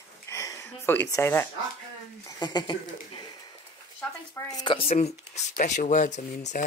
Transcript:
Thought you'd say that. Shopping spree. It's got some special words on the inside.